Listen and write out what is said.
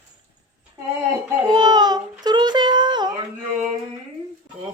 우와, 들어오세요. 안녕.